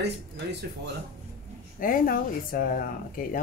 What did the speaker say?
Very, very straightforward. Huh? And now it's okay. Now.